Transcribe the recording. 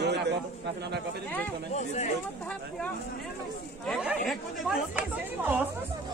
Na final da Copa é 18 também. É quando ele tá.